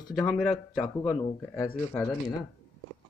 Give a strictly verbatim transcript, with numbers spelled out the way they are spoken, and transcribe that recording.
तो जहाँ मेरा चाकू का नोक है, ऐसे तो फ़ायदा नहीं है ना।